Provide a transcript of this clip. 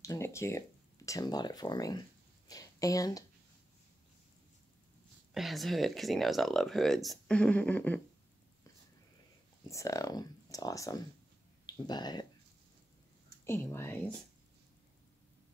Isn't it cute? Tim bought it for me. And it has a hood because he knows I love hoods. So, it's awesome. But anyways,